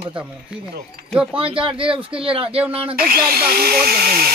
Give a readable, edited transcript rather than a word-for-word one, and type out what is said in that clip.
बता, ठीक है। जो 5,000 दे उसके लिए देवनारायण 10,000 रुपया अपन को और दे देंगे।